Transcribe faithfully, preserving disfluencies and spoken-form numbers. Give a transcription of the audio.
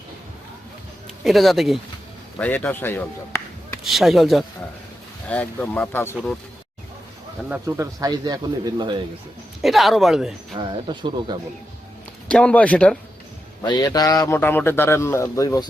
এটা যাতে কি? ভাই, এটা শাহিওয়াল জাত। শাহিওয়াল জাত। হ্যাঁ, একদম মাথা চুরুট না, চুটের সাইজ এখনই ভিন্ন হয়ে গেছে। এটা আরো বাড়বে। হ্যাঁ, এটা শুরু কেবল। কেমন বয়স এটার? ভাই, এটা মোটামুটি ধরেন দুই বছর।